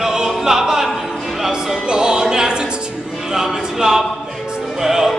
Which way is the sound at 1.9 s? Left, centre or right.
Right.